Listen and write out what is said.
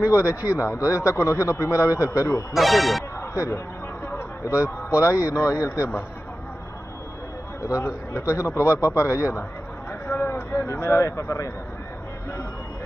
Amigo es de China, entonces él está conociendo primera vez el Perú. No, serio, serio. Entonces, por ahí, no, ahí el tema. Entonces, le estoy haciendo probar papa rellena. Primera vez papa rellena.